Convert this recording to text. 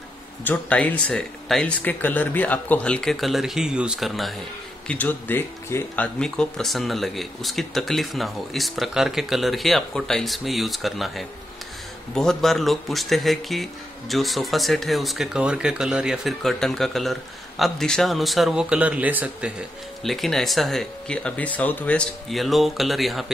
जो टाइल्स है, टाइल्स के कलर भी आपको हल्के कलर ही यूज करना है कि जो देख के आदमी को प्रसन्न लगे, उसकी तकलीफ ना हो, इस प्रकार के कलर ही आपको टाइल्स में यूज करना है। बहुत बार लोग पूछते हैं कि जो सोफा सेट है उसके कवर के कलर या फिर कर्टन का कलर, आप दिशा अनुसार वो कलर ले सकते हैं, लेकिन ऐसा है कि अभी south west yellow colour यहाँ पे।